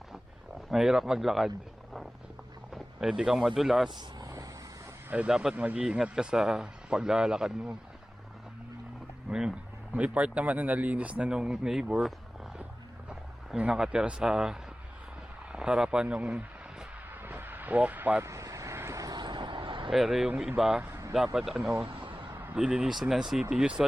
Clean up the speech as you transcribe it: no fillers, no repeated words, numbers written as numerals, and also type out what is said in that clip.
Mahirap maglakad. Pwede kang madulas. Ay dapat mag-iingat ka sa paglalakad mo. Ayun. May part naman na nalinis na nung neighbor. Yung nakatira sa harapan ng walk path. Pero yung iba, dapat ano, lilinisin ng city. Usually,